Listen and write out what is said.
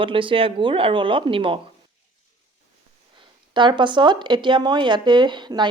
লৈছোঁ এয়া গুড় আৰু অলপ নিমখ। তাৰ পাছত এতিয়া মই ইয়াতে।